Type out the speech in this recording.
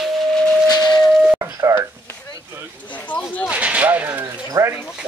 Start. Riders ready.